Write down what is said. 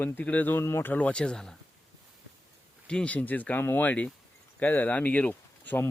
पण तिकडे जाऊन मोठा लोचा झाला, टेन्शनचेच काम वाढे. काय झालं, आम्ही गेलो. सोमवार.